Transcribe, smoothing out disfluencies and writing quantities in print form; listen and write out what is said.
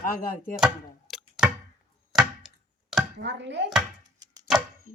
ఆగా తీస్తున్నారు.